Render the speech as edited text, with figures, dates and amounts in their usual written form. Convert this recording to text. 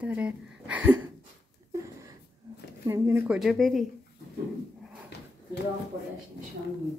داره. نمی‌دونه کجا بری. راه خودش نشان.